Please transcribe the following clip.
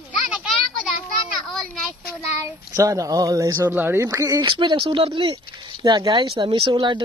Na, nagkaya ko na sana all nice solar. Sana all ay solar. I-explain ang solar dili. Yeah guys, na may solar.